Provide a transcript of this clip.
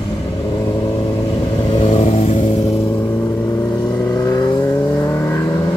(no speech)